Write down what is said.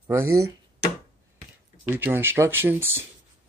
Right here. Read your instructions.